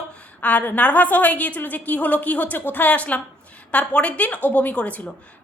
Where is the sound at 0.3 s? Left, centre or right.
Left.